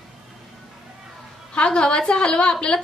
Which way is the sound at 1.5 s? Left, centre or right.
Left.